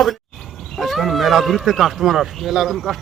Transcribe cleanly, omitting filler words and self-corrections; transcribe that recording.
আজকাল মেলা দূরিতে কাস্টমার আসে, মেলা।